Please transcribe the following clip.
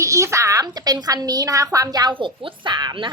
E3 จะเป็นคันนี้นะคะ ความยาว6ฟุต3นะคะ